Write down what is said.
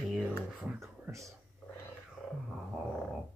Beautiful. Of course. Oh.